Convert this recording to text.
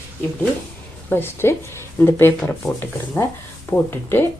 இப்படி ஃபஸ்ட்டு இந்த பேப்பரை போட்டுக்கிறோங்க. போட்டுட்டு